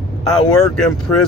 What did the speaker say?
I work in prison.